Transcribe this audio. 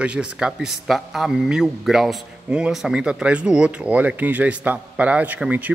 A Gescap está a 1000 graus, um lançamento atrás do outro. Olha quem já está praticamente